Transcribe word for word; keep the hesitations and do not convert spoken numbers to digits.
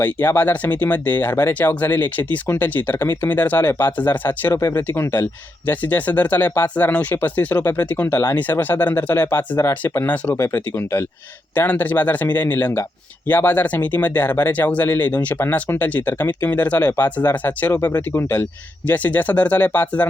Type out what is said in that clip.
या बाजार समितीमध्ये हरभऱ्याची आवक झालेली एकशे तीस क्विंटलची, तर कमीत कमी दर चालू आहे पाच हजार सातशे रुपये प्रति क्विंटल. जास्तीत जास्त दर चालू आहे पाच हजार नऊशे पस्तीस रुपये प्रति क्विंटल आणि सर्वसाधारण दर चालू आहे पाच हजार आठशे पन्नास रुपये प्रति क्विंटल. त्यानंतरची बाजार समिती आहे निलंगा. या बाजार समितीमध्ये हरभऱ्याची आवक झालेली आहे दोनशे पन्नास क्विंटलची, तर कमीत कमी दर चालू आहे पाच हजार सातशे रुपये प्रति क्विंटल. जास्तीत जास्त दर चालू आहे पाच हजार.